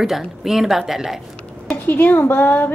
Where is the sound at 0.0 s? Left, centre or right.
Centre.